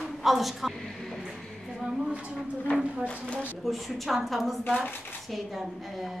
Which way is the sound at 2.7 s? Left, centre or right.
Left.